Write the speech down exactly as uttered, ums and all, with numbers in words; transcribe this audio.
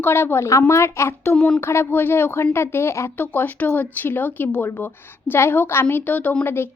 করা বলে। আমার এত মন খারাপ হয়ে যায় ওখানটাতে, এত কষ্ট হচ্ছিল কি বলবো। যাই হোক, আমি তো তোমরা দেখ।